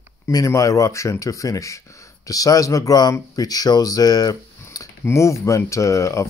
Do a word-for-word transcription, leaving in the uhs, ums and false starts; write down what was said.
Minima eruption to finish. The seismogram, which shows the movement uh, of